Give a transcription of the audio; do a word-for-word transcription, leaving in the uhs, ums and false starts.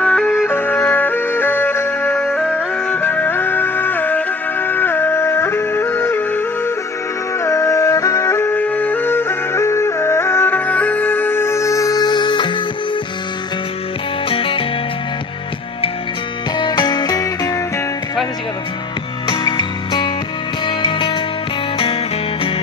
Sai sai sika.